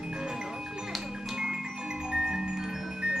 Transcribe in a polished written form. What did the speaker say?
러시아적이나?